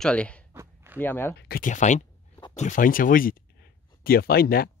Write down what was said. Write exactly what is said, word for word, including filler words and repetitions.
Čoli, Liam, jel? Kaj ti je fajn? Ti je fajn se voziti? Ti je fajn, ne?